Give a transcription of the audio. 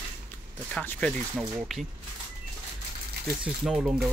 The touchpad is not working. This is no longer.